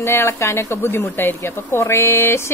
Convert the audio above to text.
ഇളക്കാനൊക്കെ ബുദ്ധിമുട്ടായിരിക്കും. അപ്പൊ കുറേശ്ശെ.